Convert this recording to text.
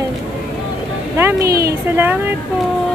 Mami, salamat po.